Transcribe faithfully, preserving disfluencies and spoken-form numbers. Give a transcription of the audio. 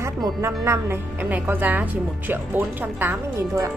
H một năm năm này, em này có giá chỉ một triệu bốn trăm tám mươi nghìn thôi ạ.